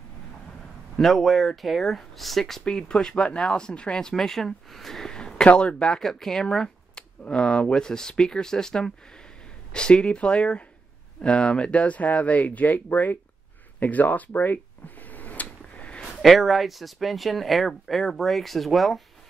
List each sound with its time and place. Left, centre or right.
1.0 s speech: centre
2.6 s speech: centre; by 13.2 s left
13.7 s a sound: left
16.2 s speech: centre